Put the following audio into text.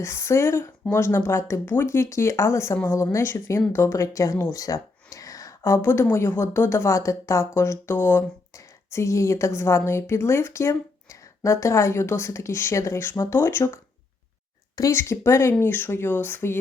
Сир можна брати будь-який, але саме головне, щоб він добре тягнувся. Будемо його додавати також до цієї так званої підливки. Натираю досить такий щедрий шматочок. Трішки перемішую свої